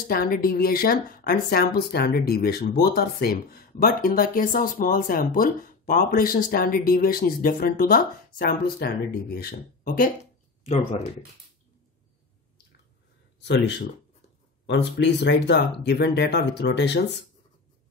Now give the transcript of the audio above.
Standard deviation and sample standard deviation, both are same. But in the case of small sample, population standard deviation is different to the sample standard deviation. Okay, don't forget it. Solution. Once please write the given data with notations.